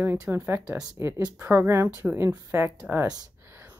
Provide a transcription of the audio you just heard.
Doing to infect us. It is programmed to infect us.